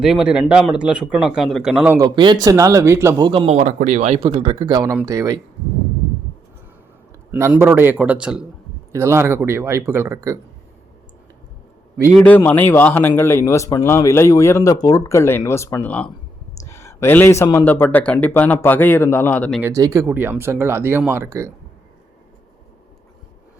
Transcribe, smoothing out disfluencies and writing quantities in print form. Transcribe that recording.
அதே மாதிரி ரெண்டாம் இடத்துல சுக்கிரன் உட்காந்துருக்கனால உங்கள் பேச்சுனால வீட்டில் பூகம்பம் வரக்கூடிய வாய்ப்புகள் இருக்குது, கவனம் தேவை. நண்பருடைய குடைச்சல் இதெல்லாம் இருக்கக்கூடிய வாய்ப்புகள் இருக்குது. வீடு, மனை, வாகனங்களில் இன்வெஸ்ட் பண்ணலாம். விலை உயர்ந்த பொருட்களில் இன்வெஸ்ட் பண்ணலாம். வேலை சம்பந்தப்பட்ட கண்டிப்பான பகை இருந்தாலும் அதை நீங்கள் ஜெயிக்கக்கூடிய அம்சங்கள் அதிகமாக இருக்குது.